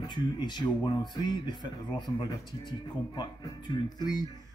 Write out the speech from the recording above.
2 ACO 103, they fit the Rothenberger TT Compact 2 and 3.